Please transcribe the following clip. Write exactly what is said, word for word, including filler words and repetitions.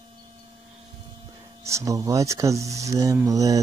Словацька земле.